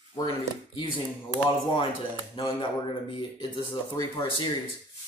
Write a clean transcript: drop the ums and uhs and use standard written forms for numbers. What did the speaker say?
We're going to be using a lot of line today, knowing that we're going to be, this is a three-part series.